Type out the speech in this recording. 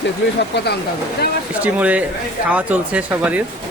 সব কথা আনতে হবে। মিষ্টি মোড়ে খাওয়া চলছে সবারই।